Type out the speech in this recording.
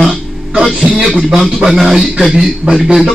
Kasinye kudi bantu banayi kadi badi benda.